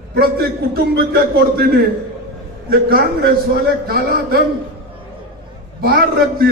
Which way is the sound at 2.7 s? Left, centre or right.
Right.